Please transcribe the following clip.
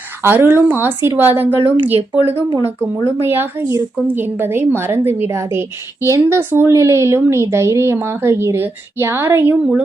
அருளும் ஆசீர்வாதங்களும் எப்பொழுதும் உனக்கு முழுமையாக இருக்கும் என்பதை மறந்து விடாதே. எந்த சூழ்நிலையிலும் நீ தைரியமாக இரு. யாரையும் முழு.